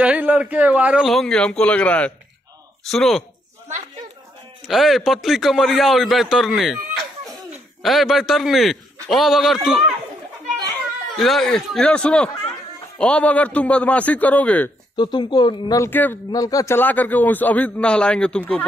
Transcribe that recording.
यही लड़के वायरल होंगे हमको लग रहा है। सुनो, ए पतली कमरिया और बैतरनी, ए बैतरनी, अब अगर तू इधर इधर सुनो, अब अगर तुम बदमाशी करोगे तो तुमको नलका चला करके अभी नहलाएंगे तुमको।